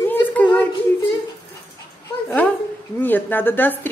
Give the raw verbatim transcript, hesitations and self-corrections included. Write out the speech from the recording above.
Помогите. А? Нет, надо достричь.